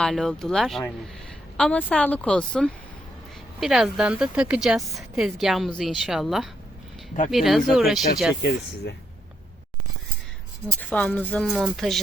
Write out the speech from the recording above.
Mal oldular. Aynen. Ama sağlık olsun. Birazdan da takacağız tezgahımızı inşallah. Biraz Taktığımızda tekrar uğraşacağız. çekeriz size. Mutfağımızın montajı.